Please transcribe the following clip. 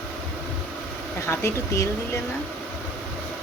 হাতে একটু তেল দিলে না?